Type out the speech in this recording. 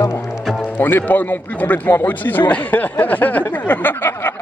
On n'est pas non plus complètement abrutis, tu vois.